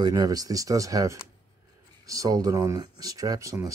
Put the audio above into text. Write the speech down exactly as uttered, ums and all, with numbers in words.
Really nervous. This does have soldered on straps on the